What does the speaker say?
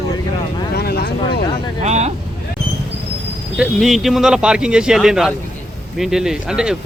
అంటే మీ ఇంటి ముందర పార్కింగ్ చేసి వెళ్ళిండ్రు వాళ్ళు. మీ ఇంటి వెళ్ళి అంటే.